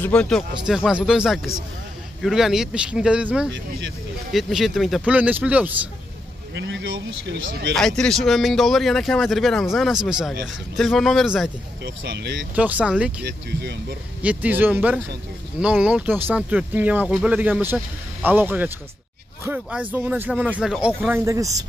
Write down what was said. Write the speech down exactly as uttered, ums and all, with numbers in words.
Point to'qqiz, texpasport o'n sakkiz. Yurgani yetmish ikki mingta dedingizmi? yetmish yetti. yetmish yetti mingta. Puli nechi pul deyapsiz? o'n ming deyapmiz, kelishtirib beramiz. Aytilishi o'n ming dollar, yana kamaytirib beramiz, ha, nasib bo'lsa agar. Telefon nomeringizni ayting. to'qsonlik to'qsonlik yetti yuz o'n bir yetti yuz o'n bir nol nol to'qson to'rt. Kimga ma'qul bo'ladigan bo'lsa, aloqaga chiqasizlar. Xo'p, aziz obunachilar, mana sizlarga oq rangdagi.